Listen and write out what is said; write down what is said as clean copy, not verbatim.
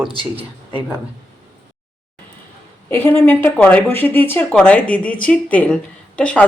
করছি যে এইভাবে। এখানে আমি একটা কড়াই বসিয়ে দিয়েছি, আর কড়াইয়ে দিয়ে দিয়েছি তেল। এটা স্বাদ।